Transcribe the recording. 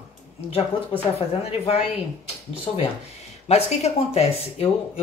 De acordo com o que você vai fazendo, ele vai dissolvendo. Mas o que que acontece? Eu